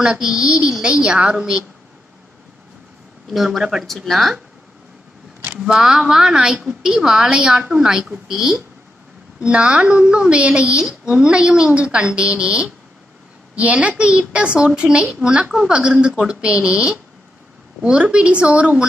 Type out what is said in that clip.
உனக்கு ஈடில்லை யாருமே. இன்னொரு முறை படிச்சிடலாம். வா வா நாய்க்குட்டி வாலையாட்டும் நாய்க்குட்டி, நான் உண்ணும் வேளையில் உன்னையும் இங்கு கண்டேனே, எனக்கு இட்ட சோற்றினை உனக்கும் பகிர்ந்து கொடுப்பேனே, ஒரு பிடி சோறு.